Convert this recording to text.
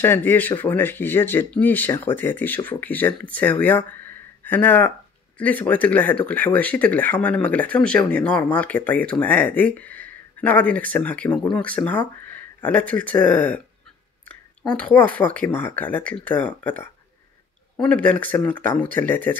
ندير شوفوا هنا كي جات نيشان خواتاتي، شوفوا كي جات متساوية. هنا اللي تبغي تقلع هذوك الحواشي تقلعهم، أنا ما قلعتهم جاوني normal كي طيتهم عادي. هنا غادي نقسمها كيما نقولوا، نقسمها على تلت en trois fois كيما هكا، على تلت قطع، ونبدا نقسم نقطع مثلثات.